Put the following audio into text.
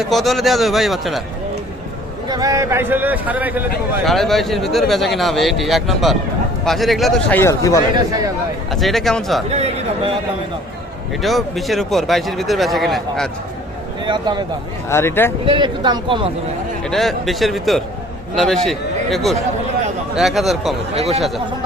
কত হলে দেওয়া যাবে ভাই বাচ্চাটা? 22.5-এর ভিতর বেচা কিনা হবে। এটি এক নম্বর। পাশের এগুলা তো সাইয়াল, কি বলে? আচ্ছা, এটা কেমন স্যার? এটাও 20-এর উপর, 22-এর ভিতর বেচা কিনা। আচ্ছা, আর এটা? একটু দাম কম আছে। এটা 20-এর ভিতর না বেশি? 21, 1000 কম, 21,000।